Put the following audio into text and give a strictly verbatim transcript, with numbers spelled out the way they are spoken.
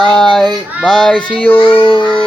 Bye bye, see you.